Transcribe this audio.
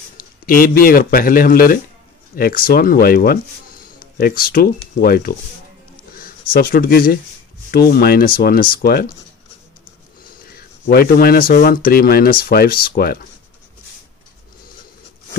A B अगर पहले हम ले रहे x1 y1 x2 y2, substitute कीजिए 2 minus 1 square, y2 minus y1 3 minus 5 square।